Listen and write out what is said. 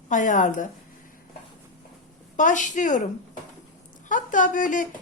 Ayarlı. Başlıyorum. Hatta böyle.